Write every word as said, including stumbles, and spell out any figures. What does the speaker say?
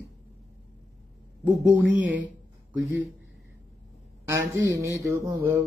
Gbogbo orin yẹn kò yé. Àǹtí mi tó kún bọ́.